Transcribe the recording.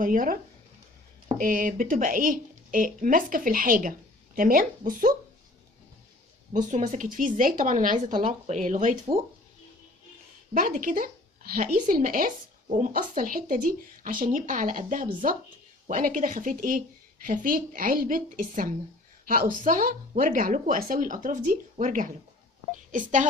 صغيرة بتبقى إيه ماسكه في الحاجة. تمام. بصوا مسكت فيه إزاي. طبعا أنا عايزه اطلعه لغاية فوق. بعد كده هقيس المقاس وأقوم قصة الحتة دي عشان يبقى على قدها بالظبط. وأنا كده خفيت إيه؟ خفيت علبة السمنة. هقصها وارجع لكم، أسوي الأطراف دي وارجع لكم. استوى.